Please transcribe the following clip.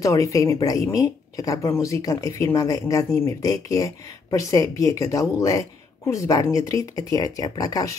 Kompozitori Feim Ibrahimi, që ka bërë muzikën e filmave Ngadhënjim e Vdekje, Përse bie kjo daulle, Kur zbardh një dritë etj etj. Pra ka.